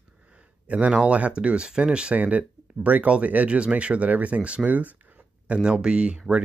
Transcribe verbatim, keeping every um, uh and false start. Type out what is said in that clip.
And then all I have to do is finish sand it, break all the edges, make sure that everything's smooth, and they'll be ready.